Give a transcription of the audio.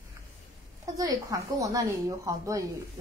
它这里款跟我那里有好多有。